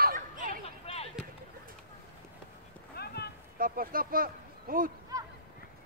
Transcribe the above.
Stappen, stappen. Goed.